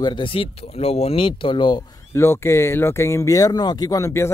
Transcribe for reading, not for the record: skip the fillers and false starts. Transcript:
Verdecito, lo bonito, lo que en invierno, aquí cuando empieza